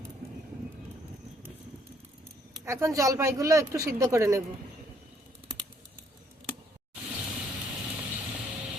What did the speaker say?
এখন জলপাইগুলো একটু সিদ্ধ করে নেব।